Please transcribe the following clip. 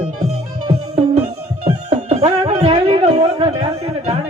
પણ આ તો મેલડીને ઓળખે, મેલડીને જાણે.